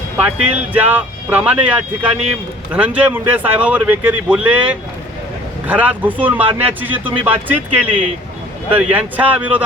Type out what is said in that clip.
पाटील ज्याप्रमाणे या ठिकाणी धनंजय मुंडे साहेबावर वेकेरी बोलले, घरात घुसून मारण्याची जी तुम्ही बातचीत केली, तर यांच्या विरोधात.